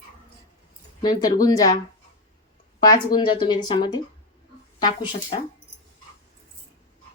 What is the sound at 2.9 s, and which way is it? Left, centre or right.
Speech, centre.